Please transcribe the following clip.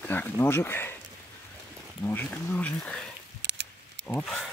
Так, ножик. Ножик, ножик. Оп.